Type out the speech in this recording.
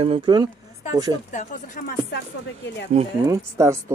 Mumkin. Start stopda hozir hammasi start stopda kelyapti. Start.